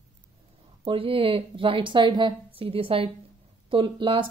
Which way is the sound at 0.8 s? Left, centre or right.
Right.